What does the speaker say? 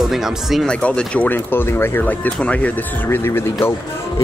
I'm seeing like all the Jordan clothing right here, like this one right here. This is really, really dope.